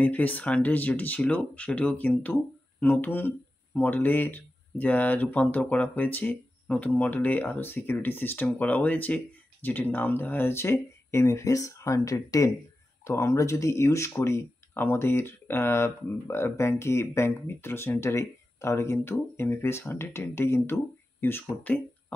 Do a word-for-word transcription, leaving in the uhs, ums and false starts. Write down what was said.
MFS hundred যেটি ছিল সেটিও কিন্তু নতুন মডেলের যা রূপান্তর করা হয়েছে, নতুন মডেলে আরও সিকিউরিটি সিস্টেম করা হয়েছে, যেটির নাম দেওয়া হয়েছে MFS hundred ten. তো আমরা যদি ইউজ করি আমাদের ব্যাংকে, ব্যাংক মিত্র সেন্টারে, তাহলে কিন্তু এমএফএস হান্ড্রেড টেনটি কিন্তু ইউজ করতে।